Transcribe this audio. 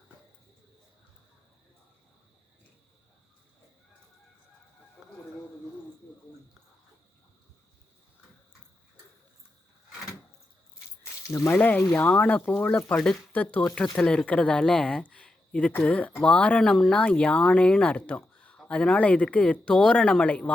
இந்த மலை யானை போல் படுத்த தோற்றத்தில் இருக்கிறதால இதுக்கு வாரணம்னா யானைன்னு அர்த்தம். அதனால் இதுக்கு தோரணமலை.